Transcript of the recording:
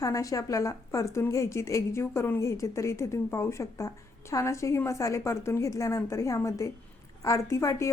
छान असे आपल्याला परतून घ्यायची, एकजीव करून घ्यायचे. तर इथे तुम्ही पाहू शकता, छान असे ही मसाले परतून घेतल्यानंतर ह्यामध्ये अर्धी वाटी.